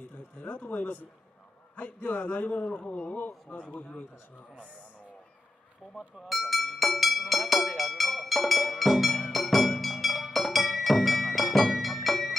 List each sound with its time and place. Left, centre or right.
0.4 s a man's voice: left
5.9 s a sound: centre
9.3 s music: centre